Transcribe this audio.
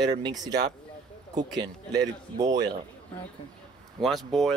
Let her mix it up, cooking, let it boil. Okay. Once boiled.